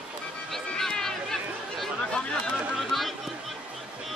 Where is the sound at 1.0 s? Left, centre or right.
Centre.